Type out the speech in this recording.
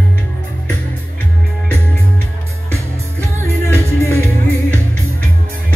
Calling out your name.